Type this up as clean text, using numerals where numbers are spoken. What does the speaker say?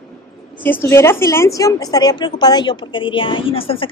Si estuviera silencio, estaría preocupada yo porque diría, ay, no están sacando.